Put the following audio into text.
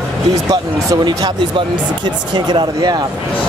These buttons, so when you tap these buttons, the kids can't get out of the app.